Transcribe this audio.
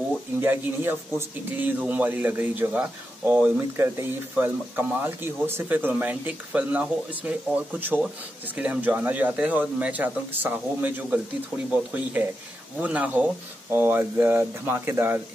वो इंडिया की नहीं, ऑफकोर्स इटली रोम वाली लग रही जगह। और उम्मीद करते हैं ये फिल्म कमाल की हो, सिर्फ एक रोमांटिक फिल्म ना हो, इसमें और कुछ हो जिसके लिए हम जाना जाते हैं। और मैं चाहता हूँ कि साहो में जो गलती थोड़ी बहुत हुई है वो ना हो और धमाकेदार।